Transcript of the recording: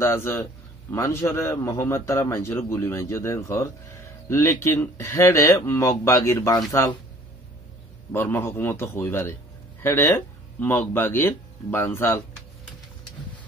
De asé, manúicoré, Mohámmad tará maincóre guli maijjé de hoór. Lekin héçe Mog bagir bansal. Borma hókumote hoói fare. Héçe Mog bagir bansal.